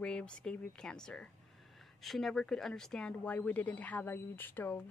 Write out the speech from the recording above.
Waves gave you cancer. She never could understand why we didn't have a huge stove.